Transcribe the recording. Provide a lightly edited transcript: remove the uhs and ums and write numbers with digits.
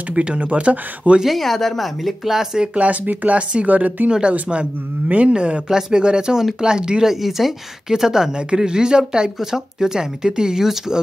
Bit हुनुपर्छ। हो, यही आधारमा हामीले class A, class B, class C गरेर तिनवटा उसमा मेन क्लासिफाई गरेका छौँ। अनि क्लास डी र ई चाहिँ के छ त भन्दाखेरि रिजर्भ टाइपको छ, त्यो चाहिँ हामी त्यति युज।